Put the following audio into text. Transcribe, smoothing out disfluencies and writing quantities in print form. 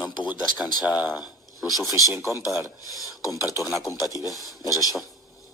No hem pogut descansar lo suficient com per tornar a competir bé, és això.